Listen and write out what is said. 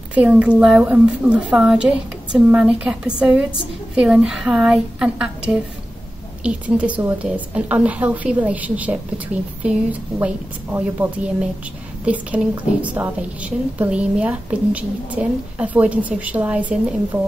Feeling low and lethargic to manic episodes, feeling high and active. Eating disorders, an unhealthy relationship between food, weight or your body image. This can include starvation, bulimia, binge eating, avoiding socialising that involves